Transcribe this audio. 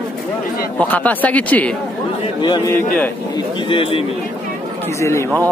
Bu qafasdagichi? Bu ham erkak, 250 ming. 250 ming.